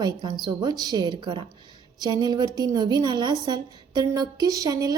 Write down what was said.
नातेवाईकांसोबत शेअर करा. चॅनेलवरती नवीन आला असाल तर नक्कीच चॅनेलला.